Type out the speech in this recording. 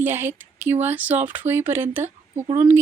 आहेत किंवा सॉफ्ट होईपर्यंत उकडून.